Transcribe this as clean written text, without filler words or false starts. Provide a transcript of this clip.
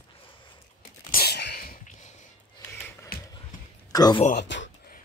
Give up.